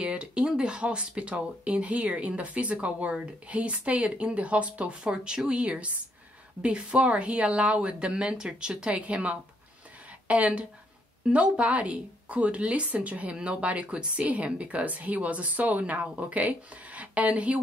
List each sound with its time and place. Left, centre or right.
0.0 s a woman's voice: centre